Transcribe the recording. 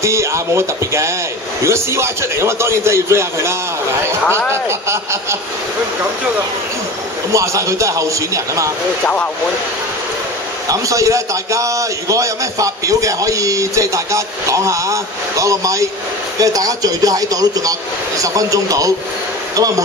啲啊，冇乜特別嘅。如果 CY 出嚟咁啊，當然真係要追下佢啦，係咪？係。佢唔敢出啊！咁話晒佢都係候選人啊嘛。走後門。咁所以咧，大家如果有咩發表嘅，可以即係大家講下啊，攞個咪，因為大家聚咗喺度都仲有20分鐘到，咁啊。